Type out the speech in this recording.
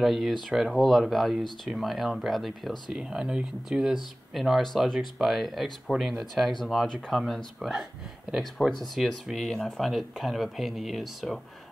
I use to write a whole lot of values to my Allen Bradley PLC. I know you can do this in RSLogix by exporting the tags and logic comments, but it exports a CSV and I find it kind of a pain to use. So